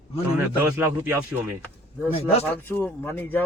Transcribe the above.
તમને 10 લાખ રૂપિયા આપશું અમે. 10 લાખ આપશું, માની જાઓ.